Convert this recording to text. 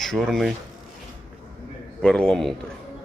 Чорний перламутр.